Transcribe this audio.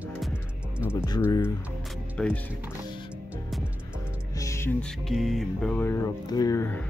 Another Drew, Basics, Shinsky and Bel Air up there.